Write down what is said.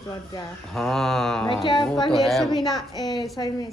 गया। हाँ, मैं क्या वो तो है। पहले ऐसे भी ना सही में।